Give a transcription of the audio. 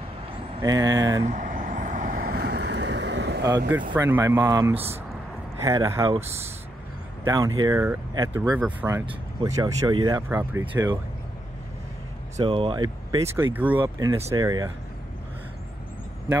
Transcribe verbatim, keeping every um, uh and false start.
And a good friend of my mom's had a house down here at the riverfront, which I'll show you that property too. So I basically grew up in this area. Now